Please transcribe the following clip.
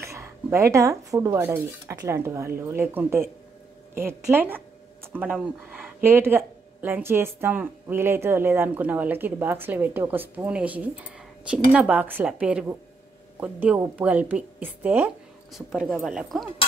బయట ఫుడ్ పడది అట్లాంటి వాళ్ళు, లేకుంటే ఎట్లయినా మనం లేట్గా లంచ్ చేస్తాం వీలైతుందో లేదా అనుకున్న వాళ్ళకి ఇది బాక్స్లో పెట్టి ఒక స్పూన్ వేసి చిన్న బాక్స్లో పెరుగు కొద్దిగా ఉప్పు కలిపి ఇస్తే సూపర్గా వాళ్ళకు.